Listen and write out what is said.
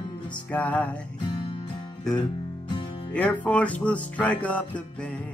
the sky. The Air Force will strike up the band.